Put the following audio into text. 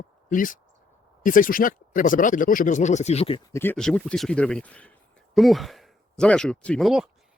ліс. І цей сушняк треба забирати для того, щоб не розмножилися ці жуки, які живуть у цій сухій деревині. Тому завершую свій монолог.